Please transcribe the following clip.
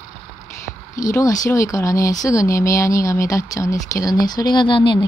色が白いからね、すぐね、目やにが目立っちゃうんですけどね、それが残念だ。